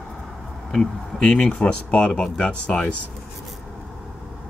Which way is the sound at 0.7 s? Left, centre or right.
Centre.